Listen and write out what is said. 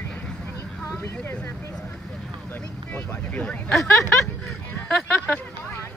Where'd your head go? Like, what's my feeling?